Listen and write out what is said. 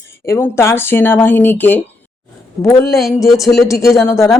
এবং তার সেনাবাহিনীকে বললেন যে ছেলেটিকে যেন তারা